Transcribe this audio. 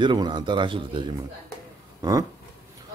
여러분은 안 따라 하셔도 되지만. 어?